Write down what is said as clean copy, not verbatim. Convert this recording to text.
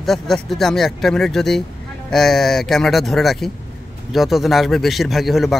Just যদি আমি একটা মিনিট যদি ক্যামেরাটা ধরে রাখি, যতজন আসবে বেশিরভাগই হলো।